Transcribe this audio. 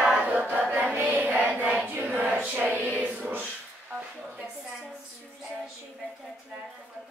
Áldott a te méhednek gyümölcse, Jézus. Akit te Szent Szűz Erzsébetet.